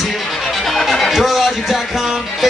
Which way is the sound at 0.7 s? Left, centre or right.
Centre.